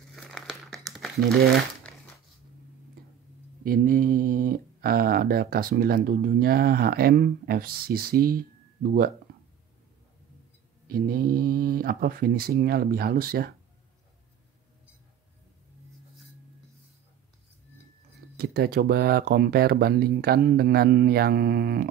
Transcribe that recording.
Ini dia ya. Ini ada K97 nya HM FCC 2. Ini apa finishingnya lebih halus ya. Kita coba compare, bandingkan dengan yang